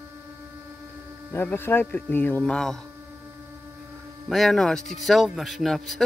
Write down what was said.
Dat begrijp ik niet helemaal. Maar ja, nou, als hij het zelf maar snapt.